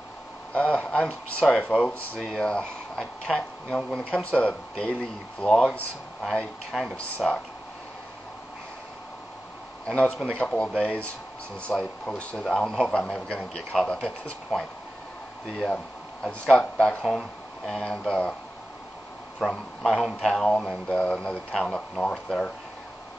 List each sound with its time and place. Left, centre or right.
0.6 s speech: centre
6.2 s speech: centre
7.0 s speech: centre
9.8 s speech: centre
10.7 s speech: centre
11.7 s speech: centre
12.1 s speech: centre
16.4 s speech: centre
17.0 s speech: centre
19.4 s speech: centre